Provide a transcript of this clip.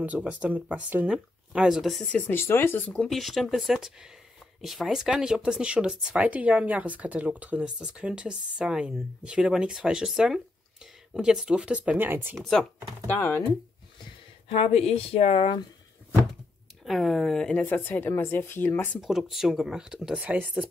Und sowas damit basteln, ne? Also, das ist jetzt nichts Neues, es ist ein Gummistempel-Set. Ich weiß gar nicht, ob das nicht schon das zweite Jahr im Jahreskatalog drin ist. Das könnte es sein. Ich will aber nichts Falsches sagen. Und jetzt durfte es bei mir einziehen. So, dann habe ich ja in letzter Zeit immer sehr viel Massenproduktion gemacht. Und das heißt, das